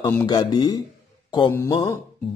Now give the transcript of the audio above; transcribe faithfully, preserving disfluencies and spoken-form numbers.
Anm gade kòman.